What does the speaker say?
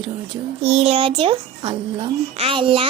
ఈరోజు అల్లం. అల్లం.